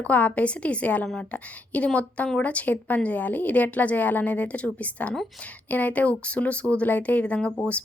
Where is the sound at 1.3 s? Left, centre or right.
Left.